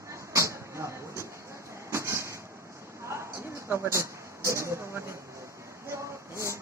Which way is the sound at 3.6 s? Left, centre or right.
Right.